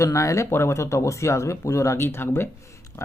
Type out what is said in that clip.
না এলে পরের বছর তো অবশ্যই আসবে, পুজোর আগেই থাকবে।